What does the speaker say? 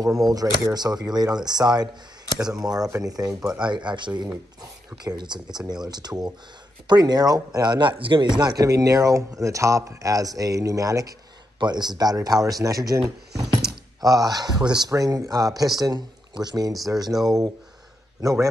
Overmolds right here, so if you lay it on its side, it doesn't mar up anything. But I actually, who cares? It's a nailer, it's a tool. Pretty narrow. It's not gonna be narrow on the top as a pneumatic, but this is battery power. It's nitrogen with a spring piston, which means there's no ramp.